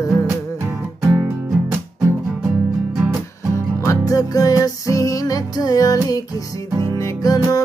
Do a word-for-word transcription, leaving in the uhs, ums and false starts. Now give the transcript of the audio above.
මතකය සිහිනෙට යලි කිසි දිනක.